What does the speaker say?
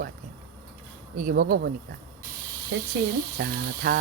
같아요. 이게 먹어보니까. 데친. 자, 다.